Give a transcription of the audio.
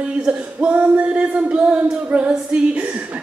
Razor, one that isn't blunt or rusty.